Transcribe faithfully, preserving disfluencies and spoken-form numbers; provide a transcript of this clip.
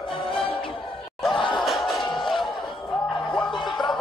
Cuando se trata